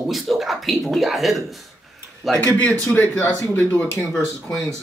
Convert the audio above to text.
We still got people. We got hitters. Like, it could be a 2-day, because I see what they do with Kings versus Queens.